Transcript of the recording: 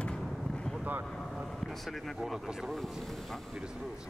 Вот так. Ну, солидная Город построился, перестроился.